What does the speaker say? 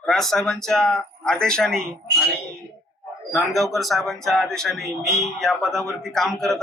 राजसाहेबांच्या आदेशाने आणि नांदगावकर साहेबांच्या आदेशाने मी या पदावरती काम करत.